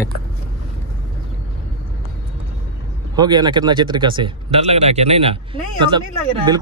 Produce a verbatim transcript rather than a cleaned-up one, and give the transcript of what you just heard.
हो गया ना कितना अच्छे तरीका से। डर लग रहा है क्या? नहीं ना, मतलब नहीं, अब नहीं लग रहा है। बिल्कुल।